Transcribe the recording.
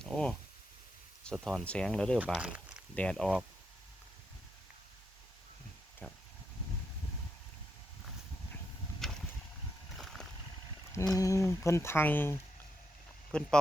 โอ้ สะท้อนแสงแล้วเด้อบาดนี้ แดดออก ครับ เพิ่นทั่ง เพิ่นเป่